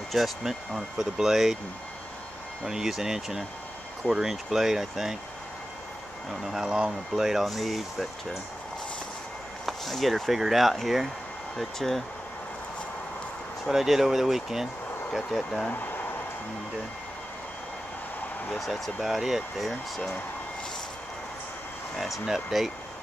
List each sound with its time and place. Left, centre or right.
0.1 s speech: centre
2.6 s speech: centre
6.4 s speech: centre
9.7 s speech: centre
13.7 s speech: centre
15.7 s a sound: left
18.5 s speech: centre
21.9 s speech: centre